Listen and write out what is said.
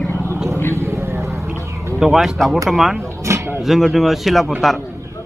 थ' गाइस, दा बर्थमान जोङो दोङो सिलापथार।